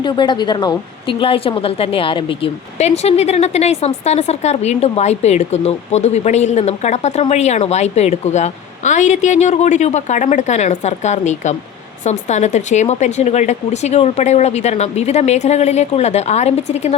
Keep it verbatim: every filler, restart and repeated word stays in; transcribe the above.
രൂപയുടെ വിതരണവും തിങ്കളാഴ്ച മുതൽ തന്നെ ആരംഭിക്കും. പെൻഷൻ വിതരണത്തിനായി സംസ്ഥാന സർക്കാർ വീണ്ടും വായ്പ എടുക്കുന്നു. പൊതുവിപണിയിൽ നിന്നും കടപ്പത്രം വഴിയാണ് വായ്പ എടുക്കുക. ആയിരത്തി അഞ്ഞൂറ് കോടി രൂപ കടമെടുക്കാനാണ് സർക്കാർ നീക്കം. സംസ്ഥാനത്ത് ക്ഷേമ പെൻഷനുകളുടെ കുടിശ്ശിക ഉൾപ്പെടെയുള്ള വിതരണം വിവിധ മേഖലകളിലേക്കുള്ളത് ആരംഭിച്ചിരിക്കുന്ന.